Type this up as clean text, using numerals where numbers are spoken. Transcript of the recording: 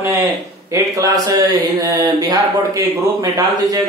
8 class Bihar board के group में डाल दीजिएगा।